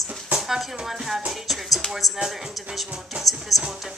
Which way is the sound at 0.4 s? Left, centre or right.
Centre.